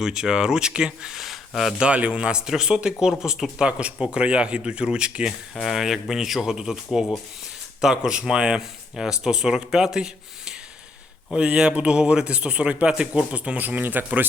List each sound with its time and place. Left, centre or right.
0.0 s speech: centre
1.8 s speech: centre